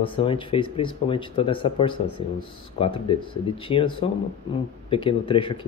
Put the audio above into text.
A gente fez principalmente toda essa porção, assim, uns 4 dedos. Ele tinha só um pequeno trecho aqui.